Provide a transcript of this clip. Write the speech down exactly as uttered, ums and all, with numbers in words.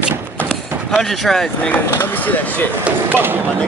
Hundred tries, nigga. Let me see that shit. Fuck you, my nigga.